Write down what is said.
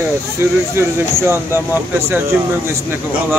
Evet, Sürücü Turizm şu anda Mahfesel Cin bölgesindeki olan